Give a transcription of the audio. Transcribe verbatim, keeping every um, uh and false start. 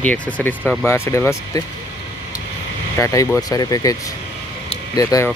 की एक्सेसरीज तो आप बाहर से डलवा सकते। टाटा ही बहुत सारे पैकेज देता है।